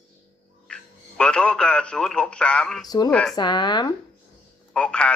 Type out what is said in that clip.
เบอร์โทรก็063 063 6 5